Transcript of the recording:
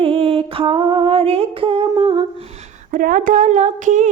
ખારેખમાં રાધા લખી.